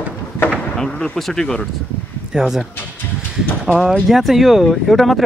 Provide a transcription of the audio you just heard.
हाम्रो टोटल 65 करोड छ। ए हजुर। यहाँ चाहिँ यो एउटा मात्रै।